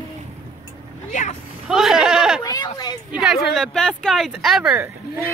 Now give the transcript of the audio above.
Yes! You guys are the best guides ever.